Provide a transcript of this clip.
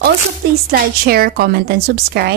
Also, please like, share, comment, and subscribe.